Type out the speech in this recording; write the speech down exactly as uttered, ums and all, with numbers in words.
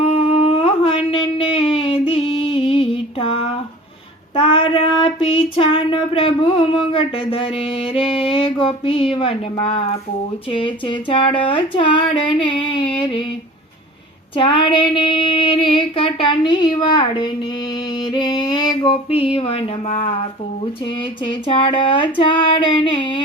મોહનને દીઠા. તારા પીછાનો પ્રભુ મુગટ ધરે રે, ગોપી વનમાં પૂછે છે ઝાડ ઝાડને રે, ઝાડને રે, કટાની વાડને રે, ગોપી વનમાં પૂછે છે ઝાડ ઝાડને.